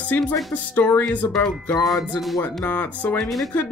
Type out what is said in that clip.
Seems like the story is about gods and whatnot, so I mean, it could